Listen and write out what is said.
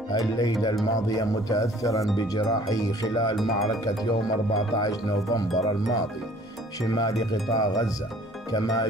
الليلة الماضية متأثرا بجراحه خلال معركة يوم 14 نوفمبر الماضي شمال قطاع غزة. كما.